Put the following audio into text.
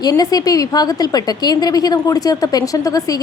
NSAP വിഭാഗത്തിൽപ്പെട്ട് കേന്ദ്രവിഹിതം കൂടി ചേർത്ത് pension തുക.